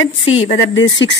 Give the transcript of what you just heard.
Let's see whether these 6